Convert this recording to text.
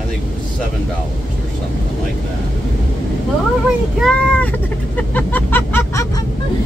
I think it was $7 or something like that. Oh my God!